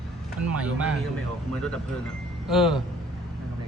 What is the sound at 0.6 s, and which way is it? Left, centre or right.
Speech, centre.